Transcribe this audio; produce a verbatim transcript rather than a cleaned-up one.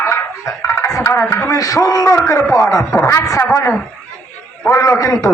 আচ্ছা, পড়া দিই। তুমি সুন্দর করে পড়াটা পড়ো। আচ্ছা, বলো। পড়লো কিন্তু।